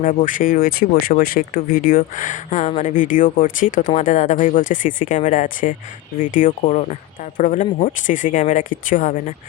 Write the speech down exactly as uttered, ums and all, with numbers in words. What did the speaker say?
আমরা বসেই রয়েছি, বসে বসে একটু ভিডিও মানে ভিডিও করছি। তো তোমাদের দাদাভাই বলছে সিসি ক্যামেরা আছে, ভিডিও করো না। তারপরে বললাম হোট, সিসি ক্যামেরা কিচ্ছু হবে না।